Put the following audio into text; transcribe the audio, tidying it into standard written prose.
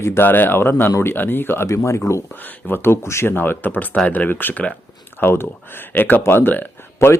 ಇದ್ದಾರೆ. ಅವರನ್ನ ನೋಡಿ ಅನೇಕ ಅಭಿಮಾನಿಗಳು ಇವತ್ತು ಖುಷಿಯನ್ನ ವ್ಯಕ್ತಪಡಿಸ್ತಾ ಇದ್ದಾರೆ ವೀಕ್ಷಕರೇ. ಹೌದು, ಯಾಕಪ್ಪ ಅಂದ್ರೆ ಪವಿತ್ರ.